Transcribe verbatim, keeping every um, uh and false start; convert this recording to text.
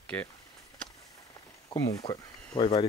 Che comunque. Poi vari.